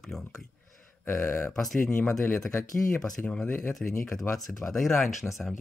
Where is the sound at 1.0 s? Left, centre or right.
Left.